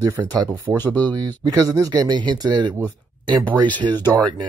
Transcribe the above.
Different type of force abilities. Because in this game, they hinted at it with embrace his darkness.